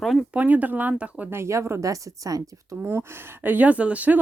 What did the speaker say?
По Нідерландах 1 євро 10 центів. Тому я залишила.